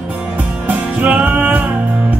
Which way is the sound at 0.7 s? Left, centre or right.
Right.